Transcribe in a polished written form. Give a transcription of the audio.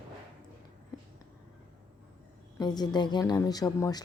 এই যে দেখেন আমি সব মশলা।